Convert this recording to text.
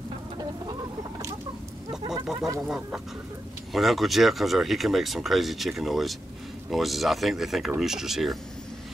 When Uncle Jeff comes over, he can make some crazy chicken noises. I think they think a rooster's here.